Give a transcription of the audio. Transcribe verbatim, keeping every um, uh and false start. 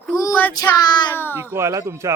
खूपच छान. इको आला तुमच्या.